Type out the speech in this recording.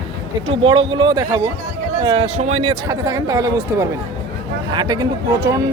একটু বড়গুলো দেখাবো, সময় নিয়ে সাথে থাকেন তাহলে বুঝতে পারবেন। হাটে কিন্তু প্রচণ্ড।